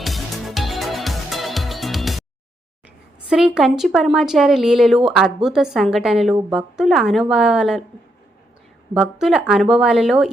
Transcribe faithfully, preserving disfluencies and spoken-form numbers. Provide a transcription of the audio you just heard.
శ్రీ కంచి పరమాచార్య లీలలు, అద్భుత సంఘటనలు భక్తుల అనుభవాల భక్తుల అనుభవాలలో.